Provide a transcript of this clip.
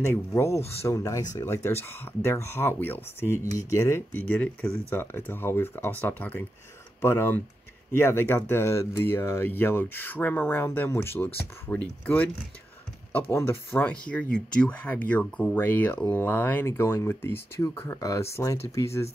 And they roll so nicely. Like they're Hot Wheels. You get it? You get it? Because it's a Hot Wheels. I'll stop talking. But yeah, they got the yellow trim around them, which looks pretty good. Up on the front here, you do have your gray line going with these two slanted pieces.